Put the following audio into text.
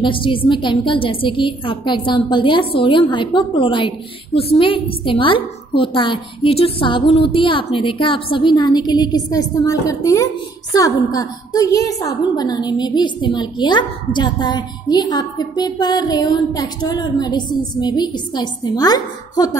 Industries में chemical, जैसे कि आपका एग्जांपल दिया सोडियम हाइपोक्लोराइट, उसमें इस्तेमाल होता है। ये जो साबुन होती है, आपने देखा आप सभी नहाने के लिए किसका इस्तेमाल करते हैं, साबुन का। तो ये साबुन बनाने में भी इस्तेमाल किया जाता है। ये आपके paper, rayon, textile और मेडिसिन में भी इसका इस्तेमाल होता है।